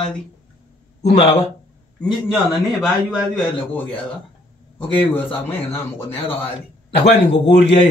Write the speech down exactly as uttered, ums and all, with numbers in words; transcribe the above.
Wathi. Umava. Nyona ni bayu wathi wele kugetha. Ukeiwa Samuel na mukoneka wathi. Na kwani ngukulia.